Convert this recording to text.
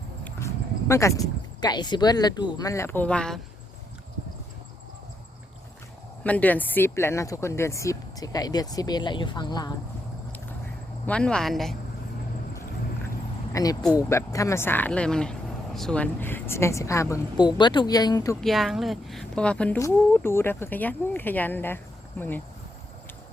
มันก็ใกล้สิเบิดฤดูมันแหละ เพราะว่า มันเดือน 10 แล้วนะทุกคน เดือน 10 สิใกล้เดือน 11 แล้วอยู่ฝั่งลาว หวานๆ เด้ อันนี้ปลูกแบบธรรมชาติเลยมั้งเนี่ย สวน สิได้สิพาเบิ่ง ปลูกเบิดทุกอย่างทุกอย่างเลย เพราะว่าเพิ่นดูดูได้ เพิ่นขยันขยันได้ มึงเนี่ย